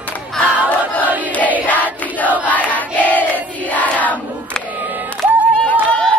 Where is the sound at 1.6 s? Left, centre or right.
Left.